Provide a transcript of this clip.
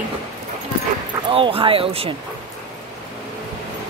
Oh, hi, Ocean.